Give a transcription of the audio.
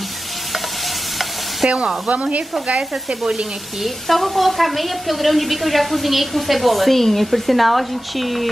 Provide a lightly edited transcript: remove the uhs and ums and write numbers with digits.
Então, ó, vamos refogar essa cebolinha aqui. Só vou colocar meia, porque o grão de bico eu já cozinhei com cebola. Sim, e por sinal a gente